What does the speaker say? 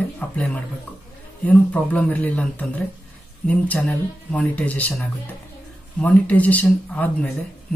Apply ಮಾಡಬೇಕು. ಏನು problem ಇರಲಿಲ್ಲ ಅಂತಂದರೆ ನಿಮ್ಮ ಚಾನೆಲ್ ಮಾನಿಟೈಸೇಷನ್ ಆಗುತ್ತೆ. ಮಾನಿಟೈಸೇಷನ್ ಆದಮೇಲೆ.